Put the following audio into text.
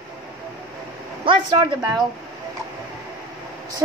Let's start the battle.